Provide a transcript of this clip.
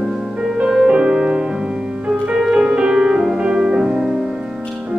(no speech)